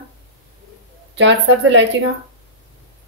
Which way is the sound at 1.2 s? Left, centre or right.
Right.